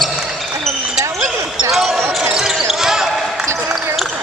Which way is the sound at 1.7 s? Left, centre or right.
Centre.